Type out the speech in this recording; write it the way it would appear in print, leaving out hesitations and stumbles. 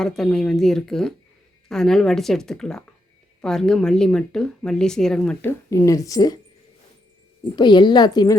காரத்தன்மை வந்து இருக்குது, அதனால் வடித்து எடுத்துக்கலாம். பாருங்கள், மல்லி சீரகம் மட்டும் நின்றுருச்சு. இப்போ எல்லாத்தையுமே.